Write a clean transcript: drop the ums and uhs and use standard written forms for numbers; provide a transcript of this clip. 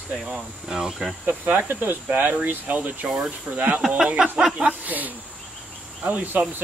Stay on. Oh, okay. The fact that those batteries held a charge for that long is like insane. I leave something.